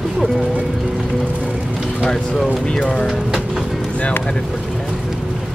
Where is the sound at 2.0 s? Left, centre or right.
Centre.